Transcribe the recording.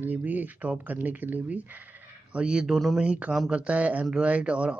लिए भी, स्टॉप करने के लिए भी। और ये दोनों में ही काम करता है, एंड्रॉयड और।